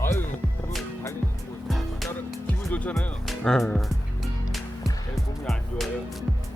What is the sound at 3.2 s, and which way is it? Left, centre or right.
Speech, centre.